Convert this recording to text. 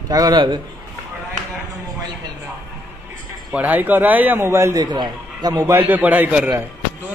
क्या कर रहा है? पढ़ाई करके मोबाइल खेल रहा है। पढ़ाई कर रहा है या मोबाइल देख रहा है या मोबाइल पे पढ़ाई कर रहा है?